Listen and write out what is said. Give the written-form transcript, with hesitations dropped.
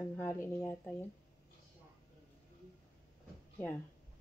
Tanghali na yata yan. Yeah.